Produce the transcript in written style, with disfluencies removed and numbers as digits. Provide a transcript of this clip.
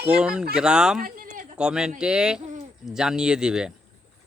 কোন গ্রাম কমেন্টে জানিয়ে দিবেন।